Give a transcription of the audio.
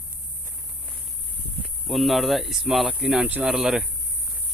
Bunlar da İsmail Hakkı İnanç'ın arıları.